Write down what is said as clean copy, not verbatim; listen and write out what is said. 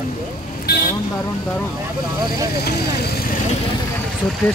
দারুণ দারুণ দারুণ। So.